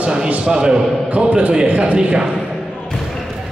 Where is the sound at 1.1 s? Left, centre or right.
Right.